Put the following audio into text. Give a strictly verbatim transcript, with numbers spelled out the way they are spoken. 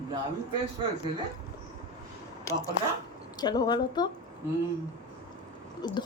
দারুণ টেস্ট হয়েছে রে পকোড়া। কেন বলো তো? হুম।